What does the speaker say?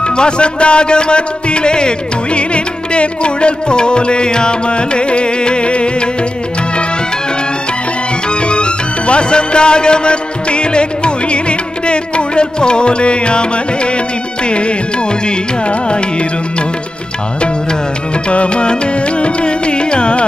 വസന്താഗമത്തിലെ കുയിലിന്റെ കുഴൽ പോലെ അമലേ, വസന്താഗമത്തിലെ കുയിലിന്റെ കുഴൽ പോലെ അമലേ നിൻ തേൻമൊഴിയായിരുന്നു, അതൊരനുപമ നിർവൃതിയായിരുന്നു.